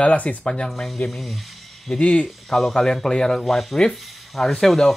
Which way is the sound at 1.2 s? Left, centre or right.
Centre.